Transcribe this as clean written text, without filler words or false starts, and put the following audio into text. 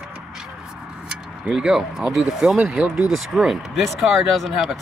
Here you go. I'll do the filming, he'll do the screwing. This car doesn't have a